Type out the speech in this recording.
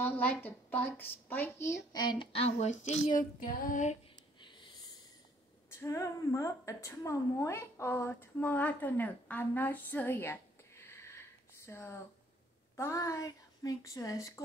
Don't let the bugs bite you, and I will see you guys tomorrow morning or tomorrow afternoon. I'm not sure yet. So, bye. Make sure to